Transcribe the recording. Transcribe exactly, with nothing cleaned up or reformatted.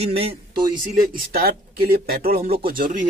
में, तो इसीलिए स्टार्ट के लिए पेट्रोल हम लोग को जरूरी है।